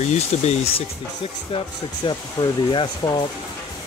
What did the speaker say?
There used to be 66 steps except for the asphalt.